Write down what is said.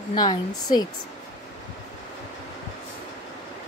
96.